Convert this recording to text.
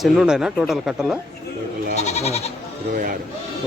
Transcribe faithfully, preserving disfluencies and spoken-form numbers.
ఎన్ని ఉన్నాయినా టోటల్ కట్టలు? టోటల్ ఇరవై ఆరు.